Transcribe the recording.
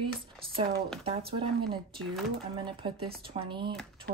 So that's what I'm gonna do. I'm gonna put this 20 towards